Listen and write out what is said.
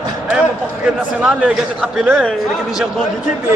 Et mon porte-l'équipe nationale, Gatet Appelé, l'équipe de l'équipe.